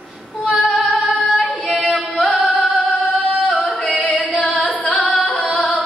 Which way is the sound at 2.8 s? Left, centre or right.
Left.